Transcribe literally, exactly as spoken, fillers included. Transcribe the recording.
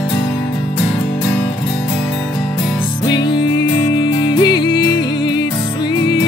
Sweet, sweet.